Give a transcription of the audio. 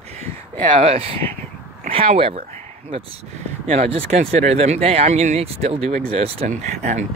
However, let's, you know, just consider them. I mean, they still do exist, and